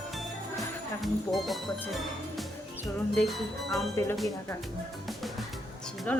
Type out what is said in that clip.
এখন বউ করছে, চলুন দেখি আম পেলো কি না কাকিমা। ছিল।